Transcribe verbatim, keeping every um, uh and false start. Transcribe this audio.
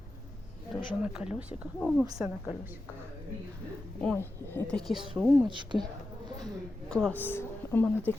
Тоже на колесиках. Ну, воно все на колесиках. Ой, і такі сумочки. Клас. У мене такі.